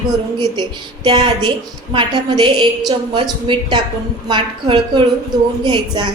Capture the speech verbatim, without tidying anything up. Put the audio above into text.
भरून घेते. त्याआधी माठामध्ये एक चम्मच मीठ टाकून माठ खळखळून धुवून घ्यायचा आहे.